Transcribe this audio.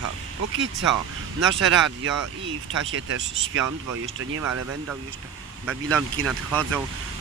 Póki co nasze radio i w czasie też świąt, bo jeszcze nie ma, ale będą jeszcze, Babilonki nadchodzą.